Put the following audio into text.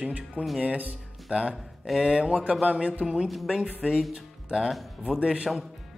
Gente conhece, tá? É um acabamento muito bem feito, tá? Vou deixar um